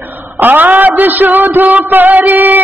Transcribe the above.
আজ শুধু।